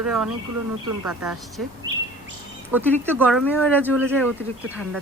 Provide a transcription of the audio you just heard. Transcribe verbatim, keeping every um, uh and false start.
অনেকগুলো নতুন পাতা আসছে। অতিরিক্ত গরমেও এরা জ্বলে যায়, অতিরিক্ত ঠান্ডা।